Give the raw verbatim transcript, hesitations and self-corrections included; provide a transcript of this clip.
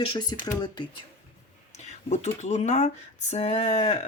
Щось і прилетить. Бо тут луна — це.